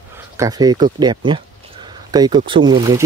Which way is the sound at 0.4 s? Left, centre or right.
Centre.